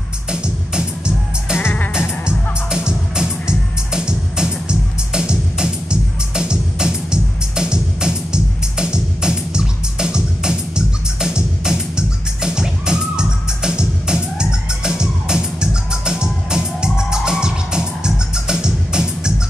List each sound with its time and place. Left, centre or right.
0.3 s music: centre
1.6 s music: left
2.2 s music: centre